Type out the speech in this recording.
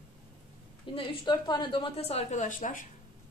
Yine 3-4 tane domates arkadaşlar.